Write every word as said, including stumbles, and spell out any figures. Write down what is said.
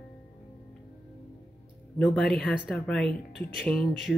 Nobody has the right to change you.